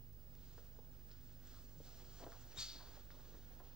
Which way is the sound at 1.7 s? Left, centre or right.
Centre.